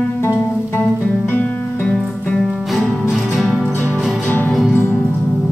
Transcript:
(no speech)